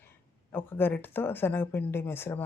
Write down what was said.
ఒక గరిటతో శనగపిండి మిశ్రమం.